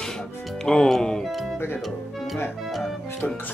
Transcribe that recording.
なんですよ。だけどね、人に。